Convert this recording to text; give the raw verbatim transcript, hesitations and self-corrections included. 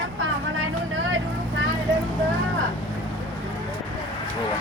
น้ำเปล่ามาลายนู่นเลยดูลูกค้าเลยเด้อลูกเด้อ โอ้